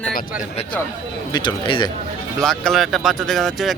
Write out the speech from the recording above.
Beetle, এই যে black colour একটা বাচ্চা দেখা যাচ্ছে।